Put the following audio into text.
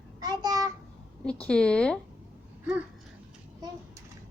Ada. 2.